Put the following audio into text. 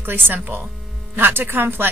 Simple, not to complex.